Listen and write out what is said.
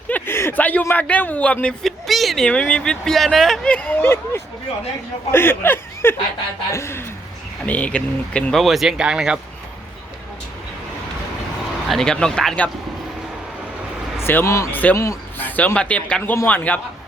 สายุมากได้บวบนี่ฟิตปี้นี่ไม่มีฟิตเปียนะ ตายตายตาย อันนี้ขึ้น power เสียงกลางนะครับ อันนี้ครับน้องตาลครับ เสริมผาเตียบกันความร้อนครับ